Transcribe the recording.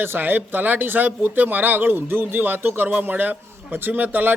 સાહેબ, તલાટી સાહેબ પોતે મારા આગળ ઊંધી ઊંધી વાતો કરવા મળ્યા. પછી મેં તલાટી